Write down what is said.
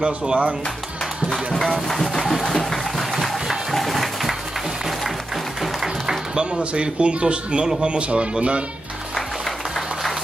Aplauso a Ann desde acá. Vamos a seguir juntos, no los vamos a abandonar.